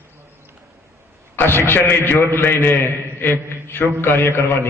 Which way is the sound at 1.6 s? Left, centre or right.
Left.